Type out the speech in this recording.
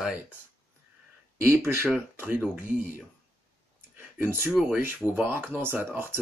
Zeit. Epische Trilogie. In Zürich, wo Wagner seit